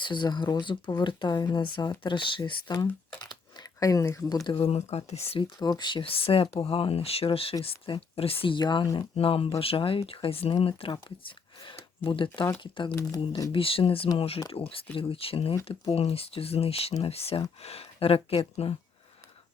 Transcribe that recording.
Цю загрозу повертаю назад рашистам. Хай в них буде вимикати світло. Взагалі все погане, що рашисти, росіяни нам бажають, хай з ними трапиться. Буде так і так буде. Більше не зможуть обстріли чинити, повністю знищена вся ракетна.